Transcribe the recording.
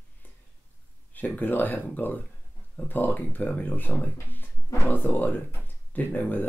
Said, because I haven't got a parking permit or something. And I thought I didn't know whether